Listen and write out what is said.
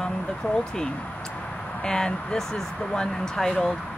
The Kroll Team. And this is the one entitled